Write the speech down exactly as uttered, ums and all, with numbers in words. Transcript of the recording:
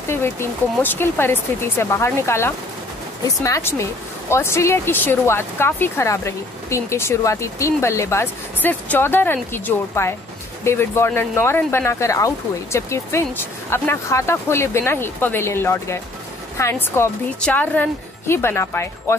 हुए टीम को मुश्किल परिस्थिति से बाहर निकाला। इस मैच में ऑस्ट्रेलिया की शुरुआत काफी खराब रही। टीम के शुरुआती तीन बल्लेबाज सिर्फ चौदह रन की जोड़ पाए। डेविड वार्नर नौ रन बनाकर आउट हुए, जबकि फिंच अपना खाता खोले बिना ही पवेलियन लौट गए। हैंड्सकॉम्ब भी चार रन ही बना पाए।